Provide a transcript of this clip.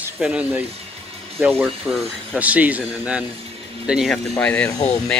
Spinning, they'll work for a season, and then you have to buy that whole mat.